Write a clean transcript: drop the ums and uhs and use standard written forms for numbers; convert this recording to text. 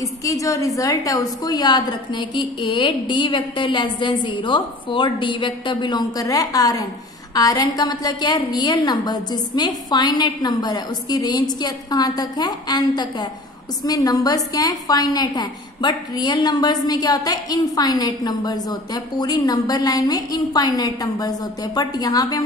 इसकी जो रिजल्ट है उसको याद रखना है कि a d vector less than 0 for d vector belong कर रहा है RN। RN का मतलब क्या है? रियल नंबर जिसमें फाइनाइट नंबर है, उसकी रेंज क्या कहाँ तक है? एन तक है। उसमें नंबर्स क्या है? फाइनाइट है। But real numbers में क्या होता है? इनफाइनाइट नंबर्स होते हैं। पूरी नंबर लाइन में इनफाइनाइट नंबर्स होते हैं। बट यहाँ पे हम